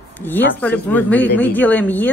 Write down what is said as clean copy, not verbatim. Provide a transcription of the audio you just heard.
Yes, мы делаем yes.